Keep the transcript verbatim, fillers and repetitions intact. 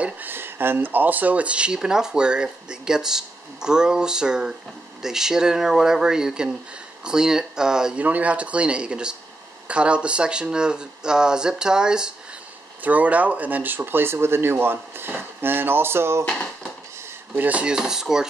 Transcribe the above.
And also it's cheap enough where if it gets gross or they shit in it or whatever, you can clean it. Uh, you don't even have to clean it. You can just cut out the section of uh, zip ties, throw it out, and then just replace it with a new one. And also, we just use the Scorch.